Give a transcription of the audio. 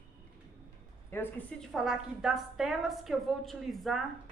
Eu esqueci de falar aqui das telas que eu vou utilizar.